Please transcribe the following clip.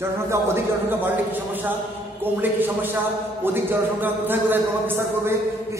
অধিক জনসংখ্যা বাড়লে কি সমস্যা, কমলে কি সমস্যা, অধিক জনসংখ্যা কোথায় কোথায় প্রভাব বিস্তার করবে, এই।